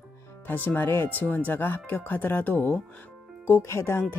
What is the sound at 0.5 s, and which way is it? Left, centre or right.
Speech, left.